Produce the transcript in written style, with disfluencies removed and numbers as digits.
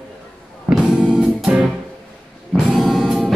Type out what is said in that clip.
(no speech)